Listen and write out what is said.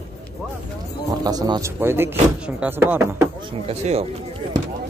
Orqasini ochib qo'ydik. Shumkasi bormi? Shumkasi yo'q.